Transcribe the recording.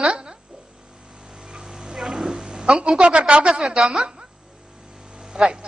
ఇంకొకరికి అవకాశం ఇద్దామమ్మా. రైట్.